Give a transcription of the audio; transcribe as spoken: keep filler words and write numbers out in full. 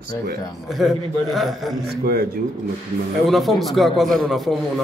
Square. Lakini bado itaform. Square juu umepima. Eh, una form square kwanza na una form una.